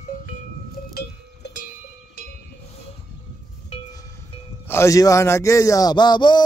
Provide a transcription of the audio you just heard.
A ver si bajan aquella. ¡Vamos!